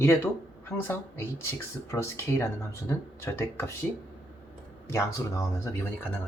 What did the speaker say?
이래도 항상 hx 플러스 k라는 함수는 절대값이 양수로 나오면서 미분이 가능하죠.